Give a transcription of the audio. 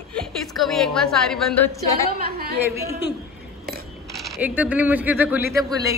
इसको भी एक बार सारी बंद हो चुकी है। ये भी एक तो इतनी मुश्किल से खुली थी, अब खुलेगी।